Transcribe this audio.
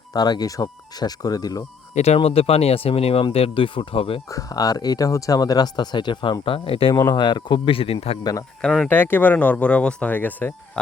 তার আগে সব শেষ করে দিল। এটার মধ্যে পানি আছে মিনিমাম 1.5-2 ফুট হবে। আর এটা হচ্ছে আমাদের রাস্তা সাইডের ফার্মটা। এটাই মনে হয় আর খুব বেশি দিন থাকবে না, কারণ এটা একেবারে নড়বড়ে অবস্থা হয়ে গেছে।